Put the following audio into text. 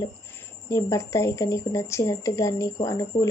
నీ భర్త ఇక నీకు నచ్చినట్టుగా నీకు అనుకూల.